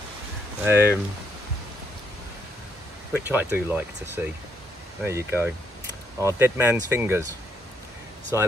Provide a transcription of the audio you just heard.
Which I do like to see. There you go. Our dead man's fingers.